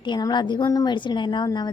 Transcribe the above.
നമ്മൾ അധികം ഒന്നും മേടിച്ചിട്ടുണ്ടായിരുന്നില്ല. ഒന്നാമത്.